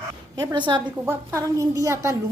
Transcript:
Kaya pala sabi ko ba, parang hindi yata.